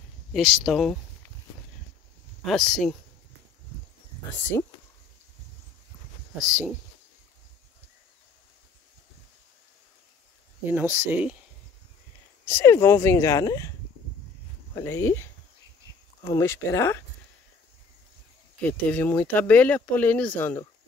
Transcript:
Estão assim. Assim. Assim. E não sei se vão vingar, né? Olha aí. Vamos esperar. Porque teve muita abelha polinizando.